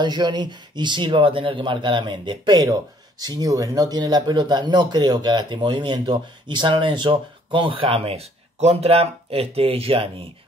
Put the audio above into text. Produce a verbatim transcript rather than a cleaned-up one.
Vangioni y Silva va a tener que marcar a Méndez. Pero si Newell's no tiene la pelota, no creo que haga este movimiento. Y San Lorenzo con James contra este Gianni,